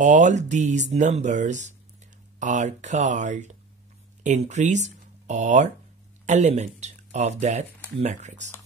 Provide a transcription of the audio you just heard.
All these numbers are called entries or element of that matrix.